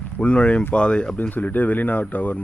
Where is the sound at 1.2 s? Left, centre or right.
Left.